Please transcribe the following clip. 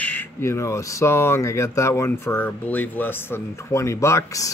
You know, a song. I got that one for, I believe, less than 20 bucks.